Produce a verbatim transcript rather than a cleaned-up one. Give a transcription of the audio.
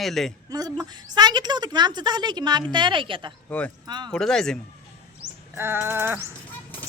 सांगितलंय. मग मग सांगितलं होतं की मग आमचं झालंय की मग आम्ही तयार आहे की आता. होय. हा. कुठं जायचंय मग? अं,